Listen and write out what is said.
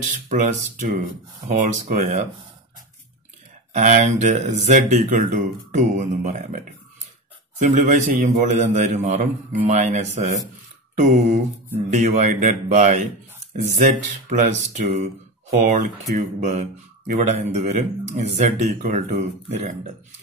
plus 2 whole square and z equal to 2 എന്നും പറയാൻ പറ്റും. സിംപ്ലിഫൈ ചെയ്യുമ്പോൾ ഇതെന്തായാലും മാറും? Minus 2 divided by z plus 2 whole cube. ഇവിടെ എന്ത് വരും? Z equal to 2.